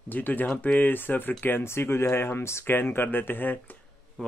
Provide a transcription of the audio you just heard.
जी तो जहाँ पे इस फ्रिक्वेंसी को जो है हम स्कैन कर लेते हैं।